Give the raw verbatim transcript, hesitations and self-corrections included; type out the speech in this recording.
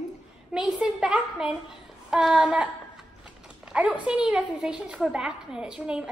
Mason Backman. Um, I don't see any reservations for Backman. Is your name